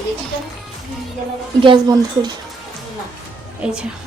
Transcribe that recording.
Gas বন্ধ করি। এই যে।